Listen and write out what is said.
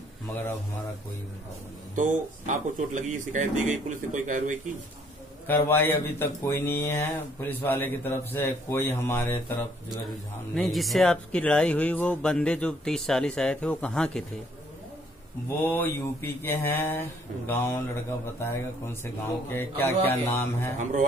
मगर अब हमारा कोई उनका वो नहीं। तो आपको चोट लगी, शिकायत दी गई, पुलिस ने कोई कार्रवाई की? कार्रवाई अभी तक कोई नहीं है, पुलिस वाले की तरफ से कोई हमारे तरफ जो है रुझान नहीं। जिससे आपकी लड़ाई हुई वो बंदे जो 30-40 आए थे वो कहाँ के थे? वो यूपी के हैं, गांव लड़का बताएगा कौन से गांव के, क्या क्या नाम है।